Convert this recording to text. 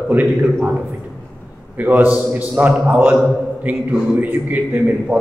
Political part of it, because it's not our thing to educate them in